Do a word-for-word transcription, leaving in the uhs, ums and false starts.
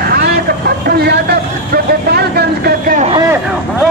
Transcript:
विधायक पप्पू यादव जो गोपालगंज के है वो।